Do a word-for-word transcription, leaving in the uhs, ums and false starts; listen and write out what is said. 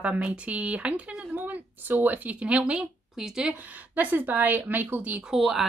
A mighty hankering at the moment, so if you can help me, please do. This is by Michael D. Coe.